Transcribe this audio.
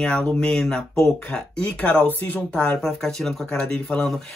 A Lumena, Pocah e Carol se juntaram pra ficar tirando com a cara dele, falando: